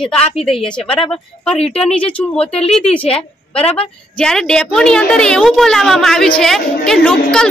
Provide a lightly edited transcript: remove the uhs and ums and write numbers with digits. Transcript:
તો આપી દઈએ છીએ, બરાબર. પણ રિટર્નની જે 74 લીધી છે, બરાબર, જ્યારે ડેપોની અંદર એવું બોલાવવામાં આવ્યું છે કે લોકલ.